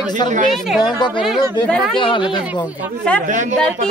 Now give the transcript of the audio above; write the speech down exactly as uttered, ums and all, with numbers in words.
इस गांव का करो, देखना क्या हालत है इस गांव की। सर, गलती।